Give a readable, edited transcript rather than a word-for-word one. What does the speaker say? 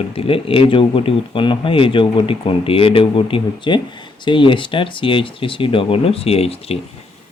দিলে এ যৌগটি উৎপন্ন হয়। এ যৌগটি কোনটি? এ যৌগটি হচ্ছে সেই এস্টার CH3COOCH3।